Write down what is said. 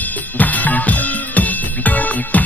(no speech)